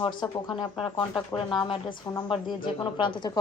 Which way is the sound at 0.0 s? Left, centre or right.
Centre.